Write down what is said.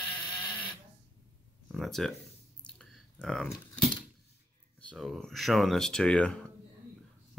And that's it. So showing this to you,